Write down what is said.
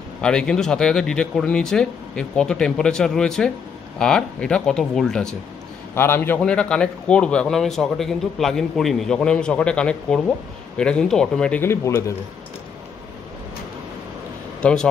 আর এই কিন্তু সাথে সাথে ডিটেক্ট করে নিয়েছে এর কত টেম্পারেচার রয়েছে আর এটা কত ভোল্ট আছে। আর আমি যখন এটা কানেক্ট করবো, এখন আমি সকেটে কিন্তু প্লাগ ইন করিনি, যখন আমি সকেটে কানেক্ট করব এটা কিন্তু অটোমেটিক্যালি বলে দেবে। তো আমি।